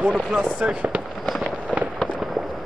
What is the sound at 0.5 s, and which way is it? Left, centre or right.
Speech, right.